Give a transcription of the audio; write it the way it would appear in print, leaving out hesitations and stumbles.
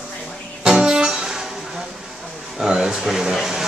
All right, let's bring it up.